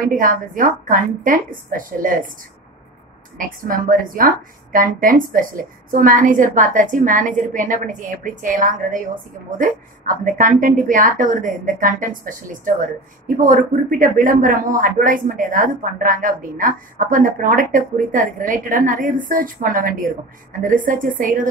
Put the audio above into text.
To have is your content specialist. Next member is your content specialist. So manager பார்த்தாச்சு. Manager இப்போ என்ன பண்ணிச்சு, எப்படி செய்யலாங்கிறத யோசிக்கும் போது அப்ப இந்த கண்டென்ட் இப்போ யார்கிட்ட வருது? இந்த கண்டென்ட் ஸ்பெஷலிஸ்ட்டை வருது. இப்போ ஒரு குறிப்பிட்ட விளம்பரமோ அட்வர்டைஸ்மெண்ட் ஏதாவது பண்றாங்க அப்படின்னா அப்போ அந்த ப்ராடக்ட்டை குறித்து அதுக்கு ரிலேட்டடாக நிறைய ரிசர்ச் பண்ண வேண்டியிருக்கும். அந்த ரிசர்ச்சை செய்யறது.